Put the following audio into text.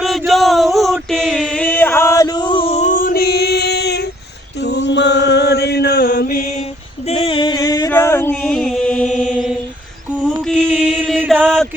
ওঠে আলুনি, তোমার নামে দে রাঙিয়ে। কুকিল ডাকে।